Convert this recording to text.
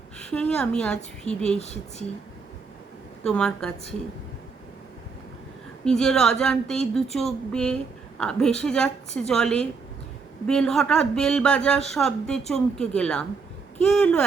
সেই আমি আজ ফিরে এসেছি তোমার কাছে। নিজের অজান্তেই দু চোখ বেয়ে ভেসে যাচ্ছে জলে। হঠাৎ বেল বাজার শব্দে চমকে গেলাম। কে এলো?